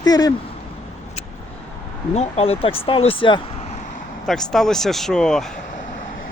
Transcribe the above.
Ну, але так сталося, що.